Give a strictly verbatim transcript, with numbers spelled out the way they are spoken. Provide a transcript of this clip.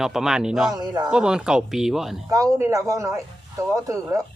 เนาะประมาณนี้เนาะ ว่างนี้ล่ะ ว่ามันเก่าปีบ่อันนี้ เก้านี่ล่ะพ่อน้อย ตัวเอาถึงแล้ว